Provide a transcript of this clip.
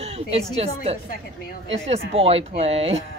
It's just boy play.